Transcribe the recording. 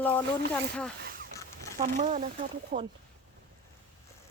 รอลุ้นกันค่ะ ซัมเมอร์นะคะทุกคน